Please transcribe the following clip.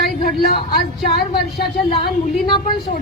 घडलं, आज 4 वर्षाच्या लहान मुलींना पण सोडलं.